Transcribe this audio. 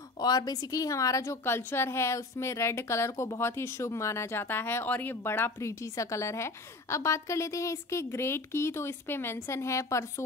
और बेसिकली हमारा जो कल्चर है उसमें रेड कलर को बहुत ही शुभ माना जाता है और ये बड़ा प्रीटी सा कलर है। अब बात कर लेते हैं इसके ग्रेड की, तो इस पे मेंशन है परसों।